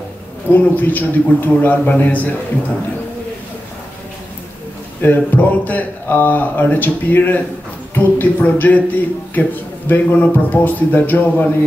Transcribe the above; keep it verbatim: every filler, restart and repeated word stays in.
Un ufficio di cultura albanese in Puglia, eh, pronte a, a recepire tutti i progetti che vengono proposti da giovani.